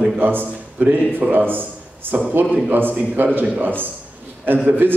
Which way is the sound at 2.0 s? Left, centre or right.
Right.